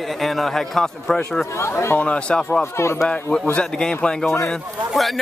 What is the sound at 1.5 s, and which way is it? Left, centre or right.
Speech, left.